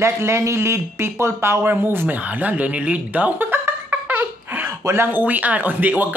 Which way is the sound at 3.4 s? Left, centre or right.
Right.